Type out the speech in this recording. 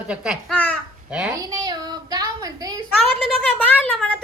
काय? हा. हे? मी नाही हो, गाव म्हणते. गावातले लोक बाहेरला म्हणा.